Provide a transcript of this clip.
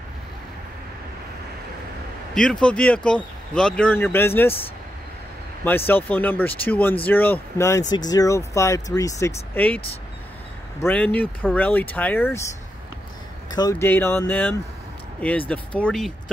Beautiful vehicle. Love to earn your business. My cell phone number is 210-960-5368. Brand new Pirelli tires. Code date on them is the 43rd.